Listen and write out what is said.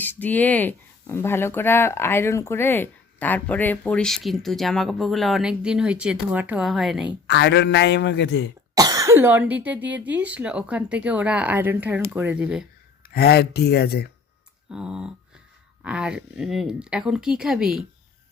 দিয়ে ভালো করে আয়রন করে তারপরে পরিস কিন্তু, জামা কাপড়গুলো অনেক দিন হয়েছে ধোয়া ঠোয়া হয় নাই। আয়রন নাই আমার কাছে। লন্ড্রিতে দিয়ে দিস, ওখান থেকে ওরা আয়রন টায়রন করে দিবে। হ্যাঁ, ঠিক আছে। ও, আর এখন কি খাবি?